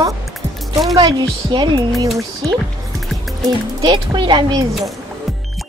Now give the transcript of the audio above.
Tomba du ciel lui aussi et détruit la maison.